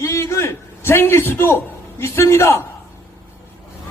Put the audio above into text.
이익을 챙길 수도 있습니다.